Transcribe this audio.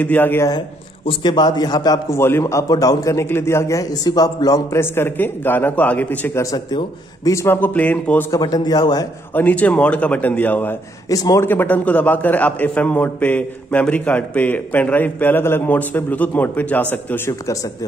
दिया गया है। उसके बाद यहाँ पे आपको वॉल्यूम अप और डाउन करने के लिए दिया गया है। इसी को आप लॉन्ग प्रेस करके गाना को आगे पीछे कर सकते हो। बीच में आपको play and pause का बटन दिया हुआ है और नीचे मोड का बटन दिया हुआ है। इस मोड के बटन को दबाकर आप FM mode पे, मेमोरी कार्ड पे, पेन ड्राइव पे, अलग अलग मोड्स पे, ब्लूटूथ मोड पे जा सकते हो, शिफ्ट कर सकते हो।